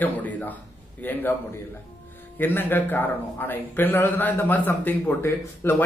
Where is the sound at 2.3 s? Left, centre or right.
Left.